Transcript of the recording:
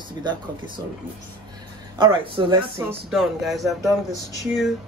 To be that cocky, sorry. Oops. All right, so let's see. That's done, guys. I've done the stew.